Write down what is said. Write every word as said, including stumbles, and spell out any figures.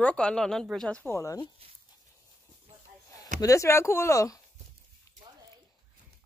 Broke on London Bridge has fallen. But this real cool though.